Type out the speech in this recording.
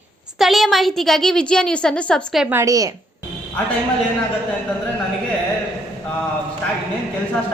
ಸ್ಥಳೀಯ ಮಾಹಿತಿಗಾಗಿ ವಿಜಯ ನ್ಯೂಸ್ ಅನ್ನು ಸಬ್ಸ್ಕ್ರೈಬ್ ಮಾಡಿ. ಆ ಟೈಮಲ್ಲಿ ಏನಾಗುತ್ತೆ ಅಂತಂದರೆ, ನನಗೆ ಇನ್ನೇನು ಕೆಲಸ.